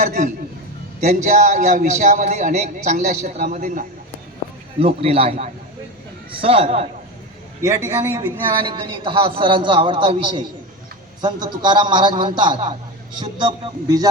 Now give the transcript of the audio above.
विद्यार्थी त्यांच्या या विषयामध्ये अनेक चांगल्या क्षेत्रामध्ये नोकरीला आहे. सर, या ठिकाणी विज्ञान आणि गणित हा सरांचा आवडता विषय. संत तुकाराम महाराज म्हणतात, शुद्ध बीजा.